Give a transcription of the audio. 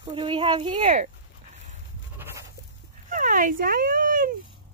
Who do we have here? Hi, Zion.